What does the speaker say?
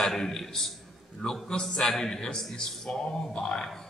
Coeruleus. Locus coeruleus is formed by